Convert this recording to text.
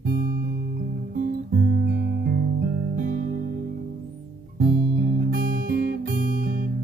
(no speech)